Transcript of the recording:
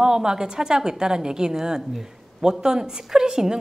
어마어마하게 차지하고 있다는 얘기는 어떤 시크릿이 있는